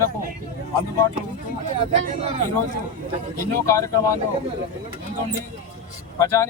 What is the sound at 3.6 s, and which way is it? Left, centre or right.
Speech, centre.